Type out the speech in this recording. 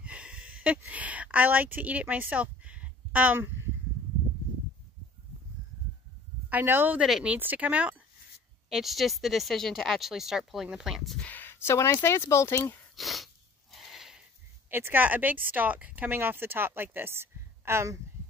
I like to eat it myself. I know that it needs to come out. It's just the decision to actually start pulling the plants. So when I say it's bolting, it's got a big stalk coming off the top like this.